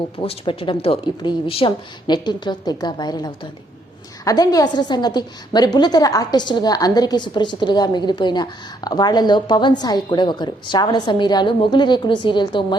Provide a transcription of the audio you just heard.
Post పెట్టడంతో ఇప్పుడు ఈ విషయం నెట్టింట్లో తెగ వైరల్ అవుతోంది. అదండి అసలు సంగతి. మరి బుల్లితెర ఆర్టిస్టులుగా అందరికీ సుపరిచితులుగా మిగిలిపోయిన వాళ్లలో పవన్ సాయి కూడా ఒకరు. శ్రావణ సమీరాలు, మొగులు రేకులు సీరియల్తో.